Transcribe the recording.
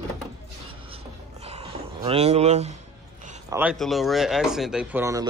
Wrangler. I like the little red accent they put on it.